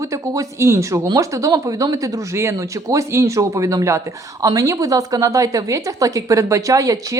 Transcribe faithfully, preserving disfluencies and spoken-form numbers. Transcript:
Когось іншого. Можете вдома повідомити дружину чи когось іншого повідомляти. А мені, будь ласка, надайте витяг, так як передбачає чинне.